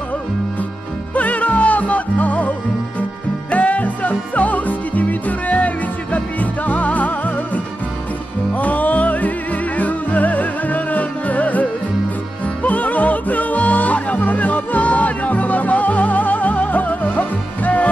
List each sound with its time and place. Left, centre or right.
1.1 s music: left
12.6 s music: left